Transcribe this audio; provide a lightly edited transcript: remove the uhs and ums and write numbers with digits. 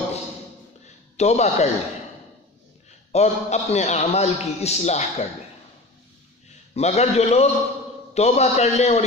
तौबा कर लें और अपने आमाल की इस्लाह कर लें। मगर जो लोग तौबा कर लें और।